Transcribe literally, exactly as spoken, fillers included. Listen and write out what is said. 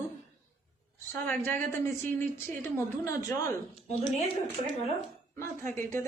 সব এক জায়গাতে মিশিয়ে নিচ্ছি। এটা মধু না জল? মধু নিয়ে আসবে একটু ভালো। না থাকে এটা।